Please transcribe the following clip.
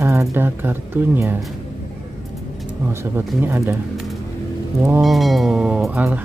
Ada kartunya. Oh, sepertinya ada. Wow,